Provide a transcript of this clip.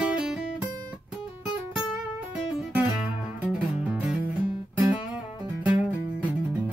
(no speech)